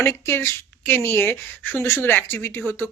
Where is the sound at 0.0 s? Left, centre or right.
Left.